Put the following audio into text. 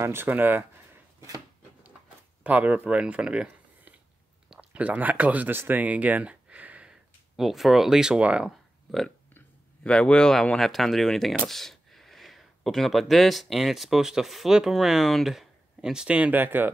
I'm just going to pop it up right in front of you, because I'm not closing this thing again. Well, for at least a while. But if I will, I won't have time to do anything else. Opening up like this, and it's supposed to flip around and stand back up.